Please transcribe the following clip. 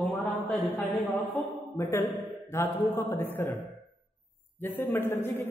हमारा होता है refining of metal, धातुओं का परिष्करण। जैसे मेटलर्जी के।